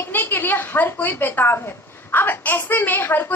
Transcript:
देखने के लिए हर कोई बेताब है। अब ऐसे में हर कोई।